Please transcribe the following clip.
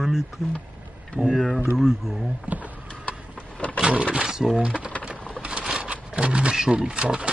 Anything? Oh, yeah. There we go. Alright, so let me show the taco.